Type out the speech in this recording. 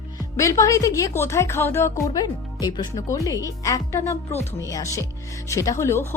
বেলপাহাড়িতে গিয়ে কোথায় খাওয়া দাওয়া করবেন এই প্রশ্ন করলেই একটা নাম প্রথমেই আসে, সেটা হলো।